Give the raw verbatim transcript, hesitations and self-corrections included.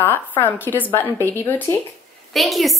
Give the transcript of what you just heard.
Got from Cutest Button Baby Boutique. Thank you.